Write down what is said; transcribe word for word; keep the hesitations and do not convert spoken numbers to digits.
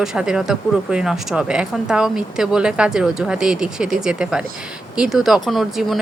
ওর স্বাধীনতা পুরোপুরি নষ্ট হবে। এখন তাও মিথ্যে বলে কাজের অজুহাতে এদিক সেদিক যেতে পারে, কিন্তু তখন ওর জীবনের।